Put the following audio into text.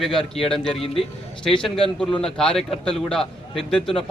గారికి ఇవ్వడం జరిగింది. స్టేషన్ ఘన్పూర్లో ఉన్న కార్యకర్తలు కూడా పెద్ద ఎత్తున.